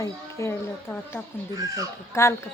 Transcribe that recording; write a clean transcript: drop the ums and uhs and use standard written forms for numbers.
केलं तर टाकून दिली काय की काल का.